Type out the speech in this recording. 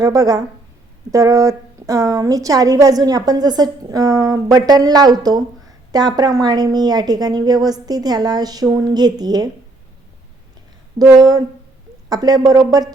बघा, तर मी चारी बाजूनी आपण जसं बटन लावतो त्याप्रमाणे मी या ठिकाणी व्यवस्थित ह्याला शिवून घेते आहे. दोन आपल्या बरोबर.